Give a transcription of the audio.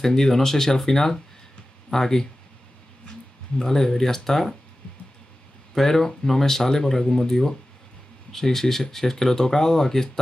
Encendido. No sé si al final, aquí, ¿vale? Debería estar, pero no me sale por algún motivo. Sí, sí, sí, si es que lo he tocado, aquí está.